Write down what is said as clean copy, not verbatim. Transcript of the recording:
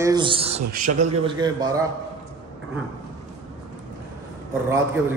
शक्ल के बज गए 12 और रात के बज।